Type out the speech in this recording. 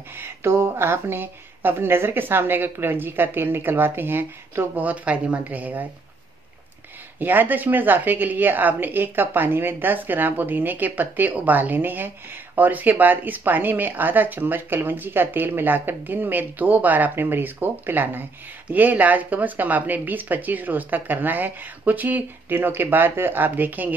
तो आपने अपनी नज़र के सामने अगर कलौंजी का तेल निकलवाते हैं तो बहुत फ़ायदेमंद रहेगा। याददाश्त में इजाफे के लिए आपने 1 कप पानी में 10 ग्राम पुदीने के पत्ते उबाल लेने हैं और इसके बाद इस पानी में आधा चम्मच कलौंजी का तेल मिलाकर दिन में 2 बार अपने मरीज़ को पिलाना है। ये इलाज कम से कम आपने 20-25 रोज़ तक करना है। कुछ ही दिनों के बाद आप देखेंगे।